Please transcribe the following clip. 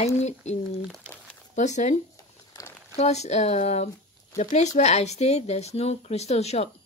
Buying it in person because the place where I stay, there's no crystal shop.